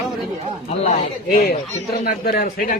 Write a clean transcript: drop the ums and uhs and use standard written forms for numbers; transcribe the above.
ಅಲ್ಲ, ಏ ಚಿತ್ರಾನ್ನ ಹಾಕ್ತಾರೆ ಯಾರು ಸೈಡ್.